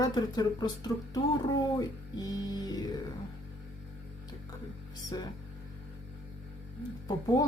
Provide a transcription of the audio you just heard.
Про структуру і так все по.